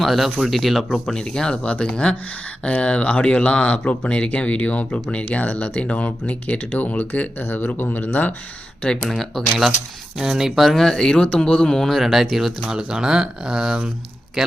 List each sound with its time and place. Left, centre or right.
0.0 s speech: centre
1.2 s speech: left
1.6 s speech: left
1.9 s speech: left
9.0 s speech: centre
10.2 s speech: centre
10.7 s speech: centre
11.9 s speech: centre
12.7 s a man's voice: centre